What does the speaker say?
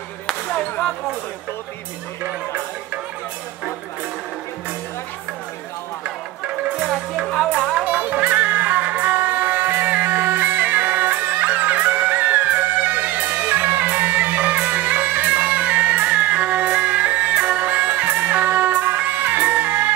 多低频都。对啊，